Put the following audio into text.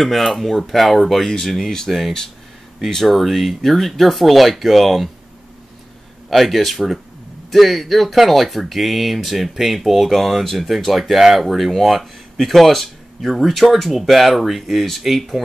Amount more power by using these things. These are they're for like I guess for they're kind of like for games and paintball guns and things like that where they want, because your rechargeable battery is 8.